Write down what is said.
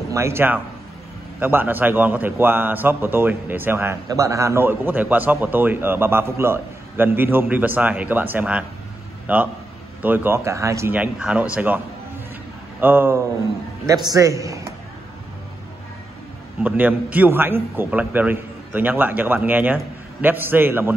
Máy chào. Các bạn ở Sài Gòn có thể qua shop của tôi để xem hàng. Các bạn ở Hà Nội cũng có thể qua shop của tôi ở 33 Phúc Lợi, gần Vinhomes Riverside để các bạn xem hàng. Đó, tôi có cả hai chi nhánh Hà Nội, Sài Gòn. DFC, một niềm kiêu hãnh của BlackBerry. Tôi nhắc lại cho các bạn nghe nhé. DFC là một